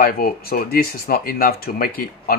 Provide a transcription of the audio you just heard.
5 volts. So this is not enough to make it on.